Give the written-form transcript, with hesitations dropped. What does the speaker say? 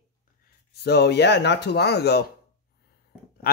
So yeah, not too long ago. I